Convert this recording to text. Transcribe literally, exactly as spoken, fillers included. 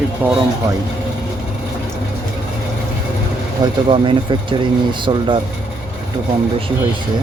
গরম হয়, হয়তোবা ম্যানুফ্যাকচারিং সোল্ডার একটু কম বেশি হয়েছে।